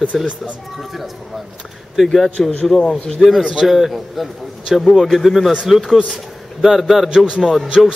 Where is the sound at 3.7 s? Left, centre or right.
Centre.